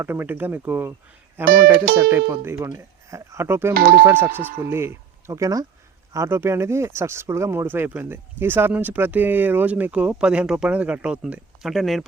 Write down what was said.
ఆటోమేటిక్గా మీకు అమౌంట్ అయితే సెట్ అయిపోద్ది. ఇదిగోండి, autopay modified successfully. ఓకేనా? ఆటోపే అనేది సక్సెస్ఫుల్గా మోడిఫై అయిపోయింది. ఈసారి నుంచి ప్రతిరోజు మీకు 15 రూపాయలు అనేది కట్ అవుతుంది. అంటే నేను